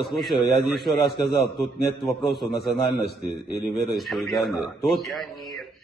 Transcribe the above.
Слушай, я еще раз сказал, тут нет вопросов национальности или вероисповедания. Тут Я не.